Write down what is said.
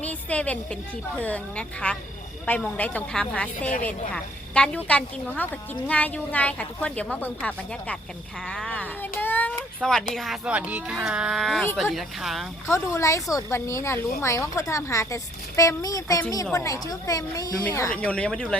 มีเซเว่นเป็นที่เพิงนะคะ ไปมองได้ต้องถามหาเซเว่นค่ะ การอยู่การกินของเฮาก็กินง่ายอยู่ง่ายค่ะ ทุกคนเดี๋ยวมาเบิ่งภาพบรรยากาศกันค่ะหนึ่ง สวัสดีค่ะ สวัสดีค่ะ อุ๊ย สวัสดีนะคะ เขาดูไลฟ์สดวันนี้เนี่ยรู้ไหมว่าเขาทำหาแต่เฟมมี่เฟมมี่ เอาจริงเหรอ คนไหนชื่อเฟมมี่ หนูมีเขา อะ หนูยังไม่ได้ดูไล